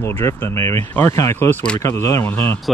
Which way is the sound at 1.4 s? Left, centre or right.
Left.